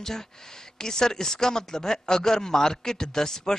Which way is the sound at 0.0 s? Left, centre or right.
Centre.